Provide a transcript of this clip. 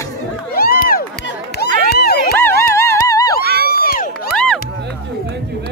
Thank you, thank you.